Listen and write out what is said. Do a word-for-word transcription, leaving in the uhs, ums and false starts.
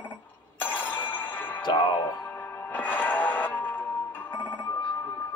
Dollar.